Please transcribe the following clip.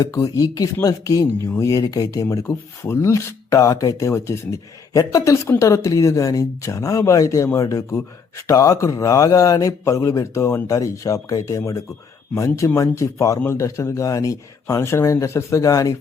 ఈ క్రిస్మస్కి, న్యూ ఇయర్కి అయితే మనకు ఫుల్ స్టాక్ అయితే వచ్చేసింది. ఎట్లా తెలుసుకుంటారో తెలియదు కానీ జనాభా అయితే మటుకు స్టాక్ రాగానే పరుగులు పెడుతూ ఉంటారు ఈ షాప్కి అయితే మటుకు. మంచి మంచి ఫార్మల్ డ్రెస్సెస్ కానీ, ఫంక్షన్ డ్రెస్సెస్ కానీ.